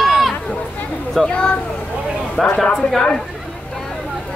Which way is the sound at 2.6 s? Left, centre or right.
Centre.